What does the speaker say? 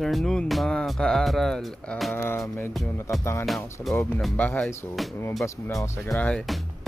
Afternoon mga kaaral. Medyo natatanga na ako sa loob ng bahay, so lumabas muna ako sa garahe.